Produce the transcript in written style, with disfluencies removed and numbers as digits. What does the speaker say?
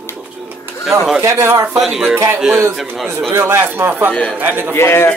No, Kevin Hart funny, but Katt Williams is a real ass motherfucker. Yeah. That nigga funny.